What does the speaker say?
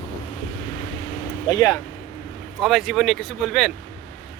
ভাইয়া, কবে জীবনে কিছু বলবেন?